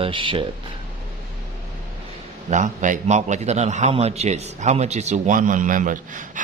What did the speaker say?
Membership. Đó, vậy một là chúng ta nói là how much is a 1 month member.